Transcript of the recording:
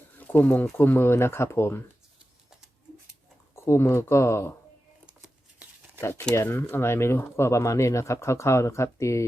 คู่มือนะครับผม คู่มือก็ จะเขียนอะไรไม่รู้ก็ประมาณนี้นะครับคร่าวๆนะครับตี